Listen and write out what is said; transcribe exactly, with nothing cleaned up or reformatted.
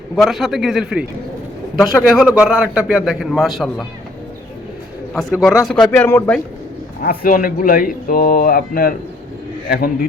গড়ার সাথে grizzle free. দর্শক, এ হলো গড়ার আরেকটা পেয়ার দেখেন, মাশাআল্লাহ। আজকে গড়া আছে কয় পেয়ার মোট ভাই? আছে অনেকগুলাই, তো আপনার এখন দুই।